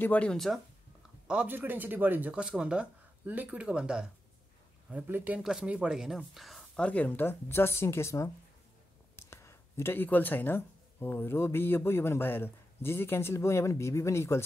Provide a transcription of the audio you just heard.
बढी हुन्छ, अब्जेक्टको डेन्सिटी बढी हुन्छ कसको भन्दा? लिक्विडको भन्दा। हामी पहिले 10 क्लासमा यही पढेको होइन। अर्को हेरौँ त, जसिङ केसमा दुइटा इक्वल छैन हो, रो भी यो भयो, यो पनि भइहाल्यो, जिजी क्यान्सल भयो, यहाँ पनि भिबी पनि इक्वल।